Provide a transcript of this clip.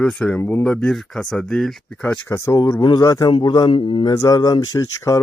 Söyleyeyim. Bunda bir kasa değil, birkaç kasa olur. Bunu zaten buradan mezardan bir şey çıkar.